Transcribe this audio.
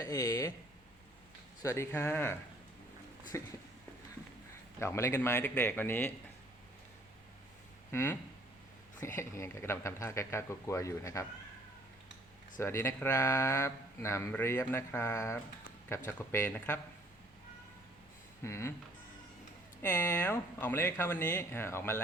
เอ๋ สวัสดีค่ะ ออกมาเล่นกันไหมเด็กๆวันนี้ หืม ยังกำลังทำท่ากล้าๆกลัวๆอยู่นะครับ สวัสดีนะครับน้ำเรียบนะครับ กับชาโกเปนะครับ หืม แอลออกมาเล่นไหมครับวันนี้ออกมา